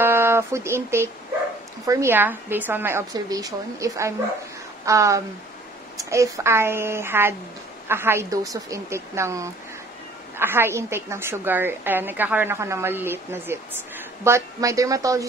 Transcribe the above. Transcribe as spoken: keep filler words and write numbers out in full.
Uh, food intake, for me ah, based on my observation, if I'm, um, if I had a high dose of intake ng, a high intake ng sugar, eh, nagkakaroon ako ng maliliit na zits. But my dermatologist